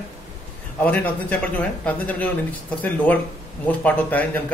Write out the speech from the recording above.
अब आते हैं ट्रांसमिशन चैम्बर जो है, ट्रांसमिशन चैम्बर जो सबसे lower most part होता है इंजन का।